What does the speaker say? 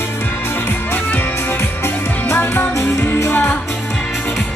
Mamma mia.